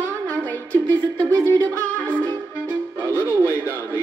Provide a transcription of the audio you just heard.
On our way to visit the Wizard of Oz. A little way down the